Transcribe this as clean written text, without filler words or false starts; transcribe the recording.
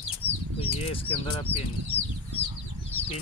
तो ये इसके अंदर है पिन।